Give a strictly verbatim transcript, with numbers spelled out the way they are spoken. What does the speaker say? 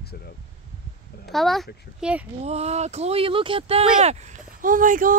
Mix it up. Papa, here. Wow, Chloe, look at that! Oh my god.